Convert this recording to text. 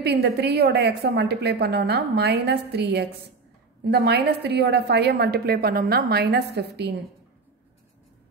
இப்போ இந்த 3யோட எக்ஸை மல்டிப்ளை பண்ணோம்னா -3x. இந்த -3யோட 5ஐ மல்டிப்ளை பண்ணோம்னா -15.